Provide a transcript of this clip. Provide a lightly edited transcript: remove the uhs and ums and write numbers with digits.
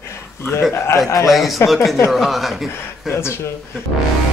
Yeah, that glazed look in your eye. That's true.